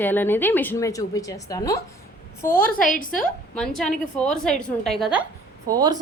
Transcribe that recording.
చేయాలనేది మిషన్ మీద చూపించేస్తాను. 4 సైడ్స్ మంచానికి 4 సైడ్స్ ఉంటాయి కదా, 4.